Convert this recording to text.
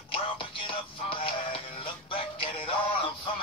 Ground, pick it up for me. Look back at it all, I'm from.